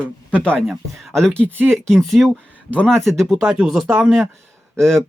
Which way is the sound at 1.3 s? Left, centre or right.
Right.